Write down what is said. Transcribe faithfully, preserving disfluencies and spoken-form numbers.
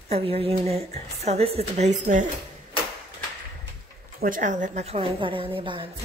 of your unit. So this is the basement, which I'll let my client go down there by himself.